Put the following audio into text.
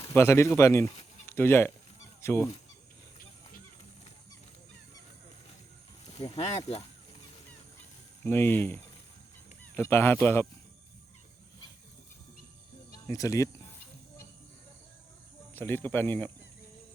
ปลาสลิดกับปลานิลตัวใหญ่ชู คือห้าตัว นี่ได้ปลาห้าตัวครับ นี่สลิด สลิดกับปลานิลครับ